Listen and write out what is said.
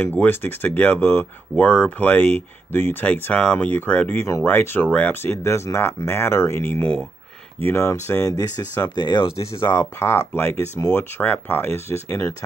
Linguistics together, wordplay. Do you take time on your craft? Do you even write your raps? It does not matter anymore. You know what I'm saying? This is something else. This is all pop. Like, it's more trap pop. It's just entertainment.